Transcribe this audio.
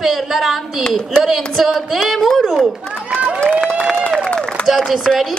Per la run di Lorenzo De Muru. Judges ready?